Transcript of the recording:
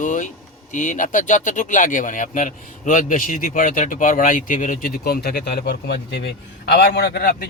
2, 3, আপনার যতটুকু লাগে, মানে আপনার রোদ বেশি যদি পড়ে তাহলে একটু পাওয়ার বাড়াই দিতে হবে, রোদ যদি কম থাকে তাহলে পাওয়ার কমা দিতে হবে। আবার মনে করেন আপনি।